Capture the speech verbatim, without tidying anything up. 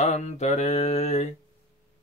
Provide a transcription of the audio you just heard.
अंतरे.